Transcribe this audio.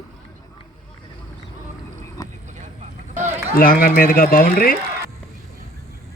Long on మీదుగా boundary.